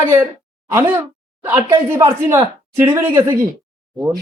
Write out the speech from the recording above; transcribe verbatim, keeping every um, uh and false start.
আগের আমি আটকাইছি, পারছি না, ছিঁড়ে বেরিয়ে গেছে কি।